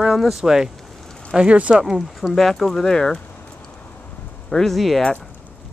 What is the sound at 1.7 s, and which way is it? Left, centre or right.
Speech, centre.